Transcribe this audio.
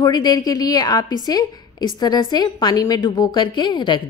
थोड़ी देर के लिए आप इसे इस तरह से पानी में डुबो करके रख।